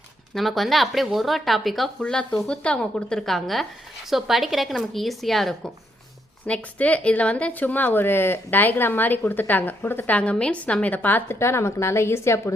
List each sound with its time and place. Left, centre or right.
0.3 s a woman's voice: centre
6.4 s speech: centre
10.2 s a woman's voice: centre; by 12.5 s left